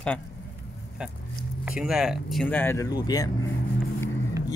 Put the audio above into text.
看，看，停在这路边。